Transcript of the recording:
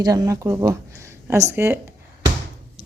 রান্না করব আজকে।